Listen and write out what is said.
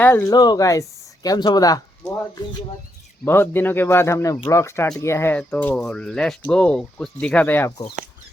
Hello guys, કેમ છો બધા? बहुत दिनों के बाद हमने व्लॉग स्टार्ट किया है, तो let's go, कुछ दिखाते हैं आपको।